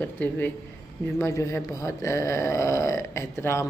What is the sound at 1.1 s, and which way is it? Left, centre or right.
Speech, left.